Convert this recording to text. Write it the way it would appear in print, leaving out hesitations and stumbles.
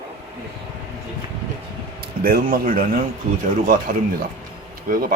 매운맛을 내는 그 재료가 다릅니다. 그래서.